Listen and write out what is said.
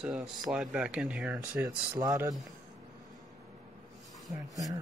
To slide back in here and see it's slotted right there.